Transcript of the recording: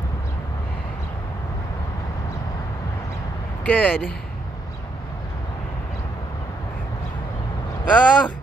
Good. Oh.